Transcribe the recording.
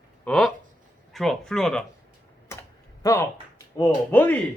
어? 좋아, 훌륭하다. 어, 머니.